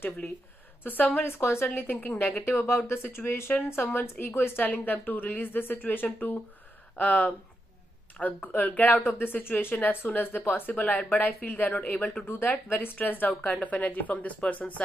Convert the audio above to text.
So someone is constantly thinking negative about the situation. Someone's ego is telling them to release the situation, to get out of the situation as soon as they possible, but I feel they're not able to do that. Very stressed out kind of energy from this person's side.